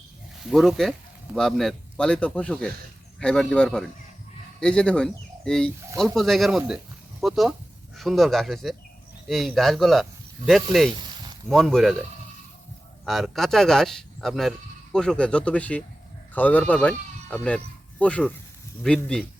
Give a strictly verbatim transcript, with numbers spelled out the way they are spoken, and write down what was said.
গরুকে বা আপনার পালিত পশুকে খাইবার দিবার পারেন। এই যে দেখুন, এই অল্প জায়গার মধ্যে কত সুন্দর ঘাস হয়েছে। এই ঘাসগুলা দেখলেই মন ভরে যায়। আর কাঁচা ঘাস আপনার পশুকে যত বেশি খাওয়াবার পারবেন, আপনার পশুর বৃদ্ধি।